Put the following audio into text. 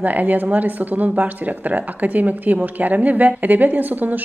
Əlyazmalar İnstitutunun baş direktoru akademik Teymur Kərimli və Ədəbiyyat İnstitutunun